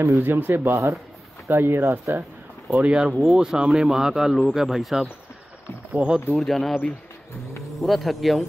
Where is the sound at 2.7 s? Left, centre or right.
Right.